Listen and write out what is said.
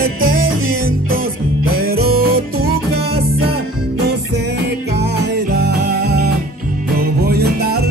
Vientos, pero tu casa no se caerá. Yo voy a andar.